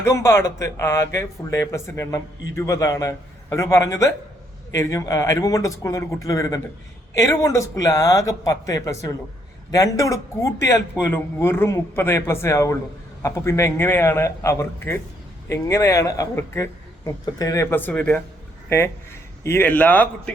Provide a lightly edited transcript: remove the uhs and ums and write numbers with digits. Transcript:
അകമ്പാടത്ത് ആകെ full A പ്ലസിന്റെ എണ്ണം 20 ആണ്. അവർ പറഞ്ഞത് അരുമമുണ്ട് സ്കൂളിൽ നിന്ന് കുട്ടികൾ വരുന്നുണ്ട്. എരുമുണ്ട് സ്കൂളിൽ ആകെ 10 A പ്ലസേ ഉള്ളൂ. രണ്ടും കൂടെ കൂട്ടിയാൽ പോലും വെറും 30 A പ്ലസേ ആവുള്ളൂ. അപ്പൊ പിന്നെ എങ്ങനെയാണ് അവർക്ക് 37 A+ വരിക? ഈ എല്ലാ കുട്ടികളും.